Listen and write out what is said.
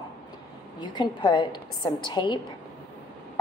You can put some tape.